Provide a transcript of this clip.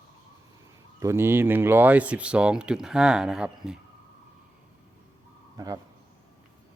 ตัวนี้ 112.5 นะครับนี่ นะครับ